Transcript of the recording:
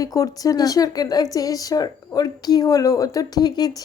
করছে না। ঈশ্বরকে ডাকছে, ঈশ্বর ওর কি হলো, ও তো ঠিকই।